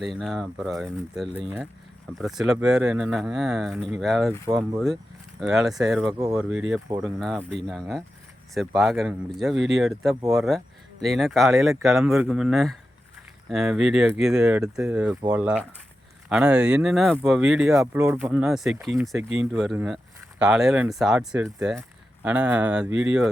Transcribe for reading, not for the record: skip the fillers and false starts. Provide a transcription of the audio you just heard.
இல்லைன்னா அப்புறம் என்னன்னு தெரியலைங்க. அப்புறம் சில பேர் என்னென்னாங்க, நீங்கள் வேலைக்கு போகும்போது வேலை செய்கிற பக்கம் ஒரு வீடியோ போடுங்கண்ணா அப்படின்னாங்க. சரி பார்க்குறேங்க, முடிஞ்சால் வீடியோ எடுத்தால் போடுறேன். இல்லைன்னா காலையில் கிளம்புறதுக்கு முன்னே வீடியோக்கு இது எடுத்து போடலாம். ஆனால் என்னென்னா இப்போ வீடியோ அப்லோட் பண்ணால் செக்கிங்ன்ட்டு வருங்க. காலையில் ரெண்டு ஷார்ட்ஸ் எடுத்தேன், ஆனால் வீடியோ.